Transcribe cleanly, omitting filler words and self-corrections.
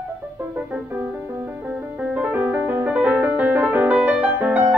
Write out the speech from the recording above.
(no speech)